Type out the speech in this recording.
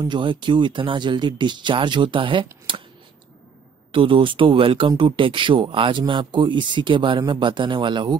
जो है क्यों इतना जल्दी डिस्चार्ज होता है। तो दोस्तों welcome to take show. आज मैं आपको इसी के बारे में बताने वाला हूँ।